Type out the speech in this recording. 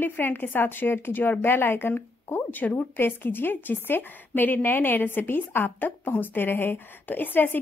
Friend के साथ share कीजिए और बेल आइकन को जरूर प्रेस कीजिए, जिससे मेरे नए नए रेसिपीज आप तक पहुंचते रहे। तो इस रेसिपी।